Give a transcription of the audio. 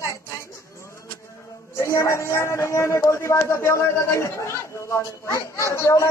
Ringene, ringene, ringene, golti baisa, बेहुला यता। बेहुला।